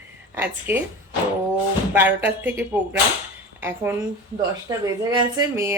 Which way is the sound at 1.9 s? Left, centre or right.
Centre.